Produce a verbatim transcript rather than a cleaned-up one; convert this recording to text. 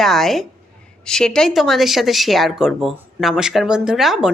যায় সেটাই তোমাদের সাথে শেয়ার করব। নমস্কার বন্ধুরা।